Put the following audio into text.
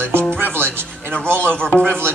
Privilege in a rollover privilege.